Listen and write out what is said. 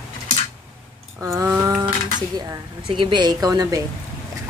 Ah, sige ah. Sige be, ikaw na be.